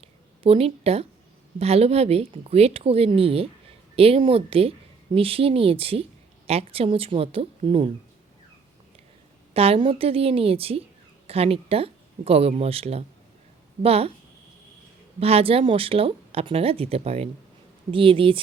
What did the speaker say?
পনিরটা ভালোভাবে গ্রেট করে নিয়ে এর মধ্যে মিশিয়ে নিয়েছি 1 চামচ মতো নুন। তার মধ্যে দিয়ে নিয়েছি খানিকটা গরম মশলা বা ভাজা মশলাও আপনারা দিতে পারেন। দিয়ে দিয়েছি।